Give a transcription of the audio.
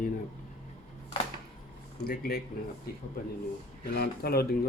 นี้นะครับ เล็กๆนะครับติดเข้าไปในรูเวลาถ้าเราดึง